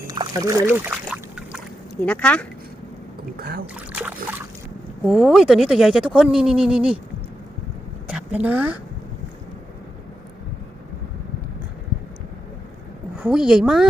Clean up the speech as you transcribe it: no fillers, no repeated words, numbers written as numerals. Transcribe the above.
ขอดูหน่อยลุง นี่นะคะ กุ้งขาว โอ้ยตัวนี้ตัวใหญ่จ้ะทุกคนนี่นี่นี่นี่นี่ จับแล้วนะ โอ้ยใหญ่มา